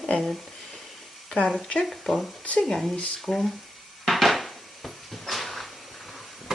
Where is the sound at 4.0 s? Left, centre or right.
Centre.